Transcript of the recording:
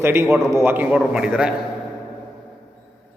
Sliding wardrobe, walking wardrobe ಮಾಡಿದ್ದಾರೆ.